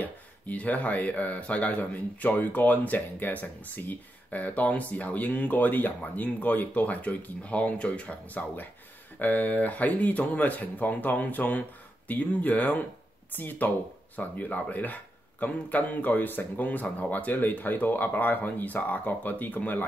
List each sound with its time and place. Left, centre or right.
0.0 s speech: left